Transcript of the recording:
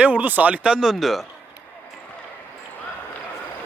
Vurdu, Salih'ten döndü.